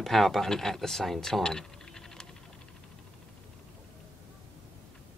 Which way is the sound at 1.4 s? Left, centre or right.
Centre.